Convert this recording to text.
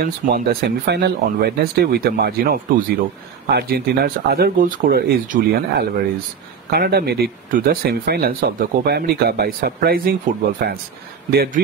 Won the semi-final on Wednesday with a margin of 2-0. Argentina's other goalscorer is Julian Alvarez. Canada made it to the semi-finals of the Copa America by surprising football fans. Their dream